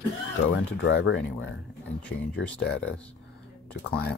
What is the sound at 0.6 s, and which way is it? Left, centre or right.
Speech, left.